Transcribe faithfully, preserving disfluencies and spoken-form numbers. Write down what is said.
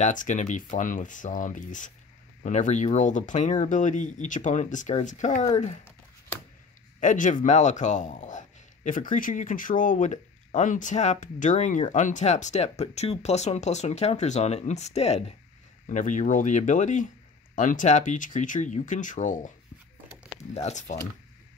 That's going to be fun with zombies. Whenever you roll the planar ability, each opponent discards a card. Edge of Malakal. If a creature you control would untap during your untap step, put two plus one plus one counters on it instead. Whenever you roll the ability, untap each creature you control. That's fun.